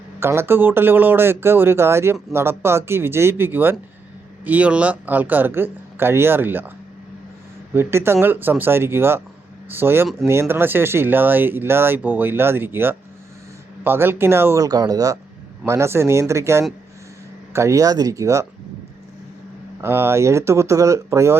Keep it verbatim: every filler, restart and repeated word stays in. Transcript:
കണക്ക് കൂട്ടലുകളോടെയൊക്കെ ഒരു കാര്യം നടപ്പാക്കി വിജയിപ്പിക്കുവാൻ ഈയുള്ള ആൾക്കാർക്ക് കഴിയാറില്ല. വിഡ്ഢിത്തങ്ങൾ സംസാരിക്കുക, സ്വയം നിയന്ത്രണശേഷി ഇല്ലാതായി ഇല്ലാതായി പോവുക, ഇല്ലാതിരിക്കുക, പകൽക്കിനാവുകൾ കാണുക, മനസ്സ് നിയന്ത്രിക്കാൻ കഴിയാതിരിക്കുക, എഴുത്തുകുത്തുകൾ പ്രയോ.